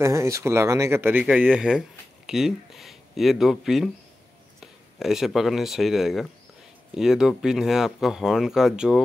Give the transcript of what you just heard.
हैं। इसको लगाने का तरीका ये है कि ये दो पिन ऐसे पकड़ने सही रहेगा। ये दो पिन है आपका हॉर्न का जो।